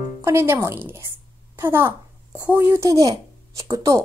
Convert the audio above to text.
これでもいいです。ただ、こういう手で弾くと。